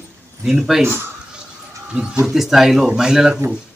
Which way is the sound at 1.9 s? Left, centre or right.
Centre.